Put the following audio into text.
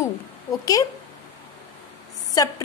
Okay.